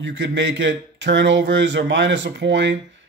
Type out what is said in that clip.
You could make it turnovers or minus a point.